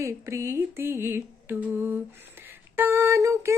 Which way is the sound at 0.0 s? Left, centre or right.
Right.